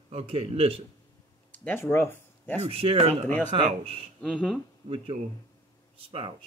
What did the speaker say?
Okay, listen. That's rough. That's you sharing a house with your spouse.